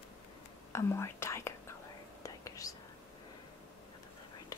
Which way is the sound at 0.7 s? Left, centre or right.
Centre.